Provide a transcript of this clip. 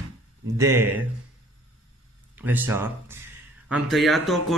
D. Așa. Am tăiat-o.